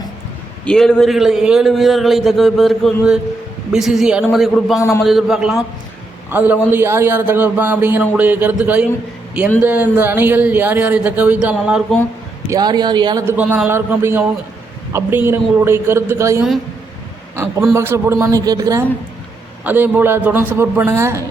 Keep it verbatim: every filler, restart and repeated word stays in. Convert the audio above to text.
ஏழு வீரர்களை ஏழு வீரர்களை தக்க வைப்பதற்கு வந்து பிசிசிஐ அனுமதி கொடுப்பாங்க, நம்ம வந்து எதிர்பார்க்கலாம். அதில் வந்து யார் யாரை தக்க வைப்பாங்க அப்படிங்கிற உங்களுடைய கருத்துக்களையும், எந்த எந்த அணிகள் யார் யாரை தக்க வைத்தால் நல்லாயிருக்கும், யார் யார் ஏலத்துக்கு வந்தால் நல்லாயிருக்கும் அப்படிங்கிற அப்படிங்கிற உங்களுடைய கருத்துக்களையும் கமெண்ட் பாக்ஸில் போடுமான்னு கேட்டுக்கிறேன். அதே போல் தொடர்ந்து சப்போர்ட் பண்ணுங்கள்.